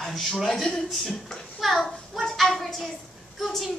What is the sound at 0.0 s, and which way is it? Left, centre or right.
A child's voice, centre.